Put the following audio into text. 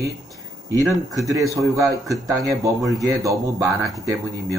이는 그들의 소유가 그 땅에 머물기에 너무 많았기 때문이며.